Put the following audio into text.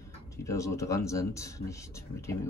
die da so dran sind, nicht mit dem